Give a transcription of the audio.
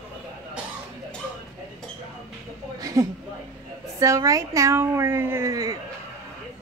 So right now we're